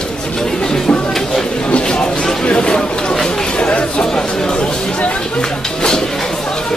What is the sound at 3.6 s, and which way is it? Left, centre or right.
Chatter, left.